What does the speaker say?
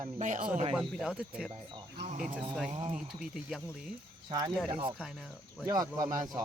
ใบอ่อน So the one without the เป็น tip, ใบอ่อน it just like need to be the young leaf. ช้านี่ That is จะออก kind of like ยอดประมาณ